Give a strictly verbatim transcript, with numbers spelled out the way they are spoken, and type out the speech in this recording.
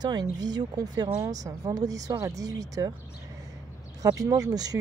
À une visioconférence un vendredi soir à dix-huit heures. Rapidement, je me suis